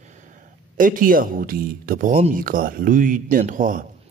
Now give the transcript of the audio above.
ဣတ္ထိယဟူသည် သဘောမည်ကား လူ၏တင့်ထွား။